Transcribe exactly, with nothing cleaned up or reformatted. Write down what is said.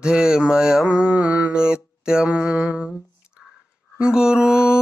मयं नित्यम्। गुरु।